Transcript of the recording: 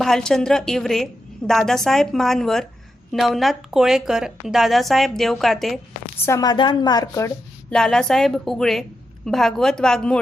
भालचंद्र इवरे, दादासाहेब मानवर, नवनाथ कोळेकर, दादासाहेब देवकाते, समाधान मारकड, लालासाहेब उगळे, भागवत वाघमोडे.